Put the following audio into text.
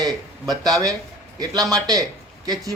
બતાવે એટલા માટે કે ચીફ.